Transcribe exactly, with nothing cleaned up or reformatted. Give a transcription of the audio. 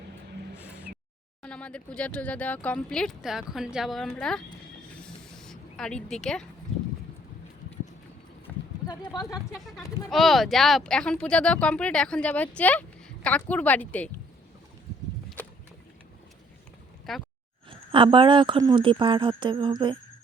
এখন আমাদের পূজা টুজা দেওয়া কমপ্লিট, তো এখন যাব আমরা বাড়ির দিকে। ও যা, এখন পূজা দেওয়া কমপ্লিট, এখন যাবো হচ্ছে কাকুর বাড়িতে। আবারও এখন নদী পার হতে হবে।